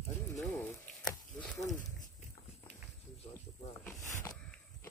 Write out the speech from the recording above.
I don't know. This one seems like the brush.